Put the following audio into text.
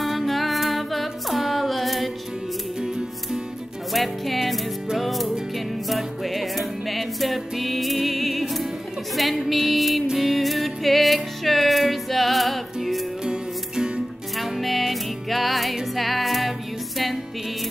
Of apology. My webcam is broken, but we're meant to be. You send me nude pictures of you. How many guys have you sent these?